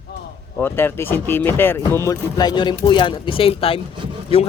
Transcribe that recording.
O 30 cm. I-multiply nyo rin po yan. At the same time, yung